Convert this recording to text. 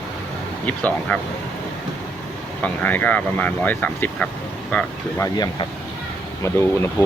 22ครับ ฝั่ง high ก็ประมาณ 130 ครับ ก็ถือว่าเยี่ยมครับ มาดูอุณหภูมิ